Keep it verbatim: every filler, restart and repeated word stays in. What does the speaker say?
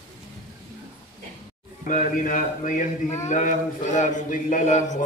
أعمالنا من يهده الله فلا مضل له.